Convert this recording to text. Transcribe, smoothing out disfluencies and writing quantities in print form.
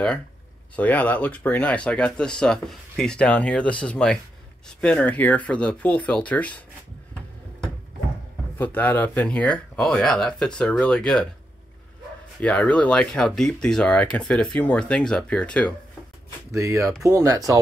There. So yeah, that looks pretty nice. I got this piece down here. This is my spinner here for the pool filters. Put that up in here. Oh yeah, that fits there really good. Yeah, I really like how deep these are. I can fit a few more things up here too. The pool nets all